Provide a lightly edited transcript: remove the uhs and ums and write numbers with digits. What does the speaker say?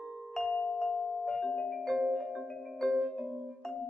(no speech)